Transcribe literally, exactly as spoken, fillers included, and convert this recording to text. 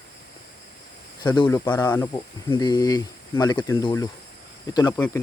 Sa dulo para ano po, hindi malikot yung dulo. Ito na po yung